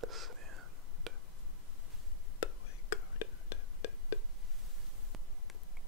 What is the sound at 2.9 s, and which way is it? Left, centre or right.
Whispering, left.